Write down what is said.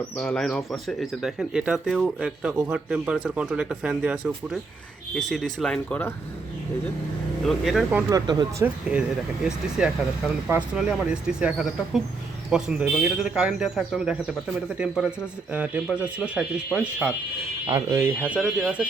Line of আছে। এই যে দেখেন, এটাতেও একটা over temperature control একটা ফ্যান দেওয়া আছে উপরে, AC DC line করা, এই যে। এবং এটার কন্ট্রোলারটা হচ্ছে এই দেখেন STC 1000, কারণ পার্সোনালি আমার STC 1000টা খুব পছন্দ। এবং এটা যদি কারেন্ট দেওয়া থাকতো আমি দেখাতে পারতাম। এটাতে টেম্পারেচার ছিল 37.7, আর ওই হ্যাচারে দেওয়া আছে।